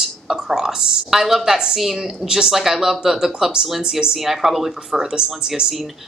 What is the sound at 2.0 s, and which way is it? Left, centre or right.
A woman's voice, right.